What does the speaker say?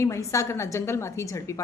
મહીસાગરના જંગલમાંથી ઝડપી.